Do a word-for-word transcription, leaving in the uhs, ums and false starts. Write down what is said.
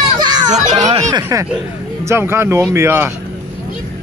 Jump kha nuam mi a.